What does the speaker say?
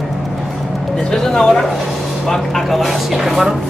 Después de una hora va a acabar así el camarón.